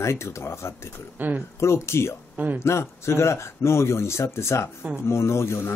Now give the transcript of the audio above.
ないってことが分かってくる。これ大きいよ。な、それから農業にしたってさ、もう農業なん